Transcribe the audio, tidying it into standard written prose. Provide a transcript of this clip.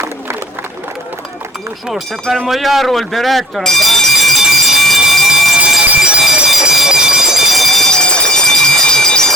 Ну що ж, тепер моя роль директора, да?